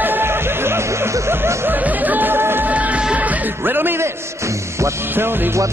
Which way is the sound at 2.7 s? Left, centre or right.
Right.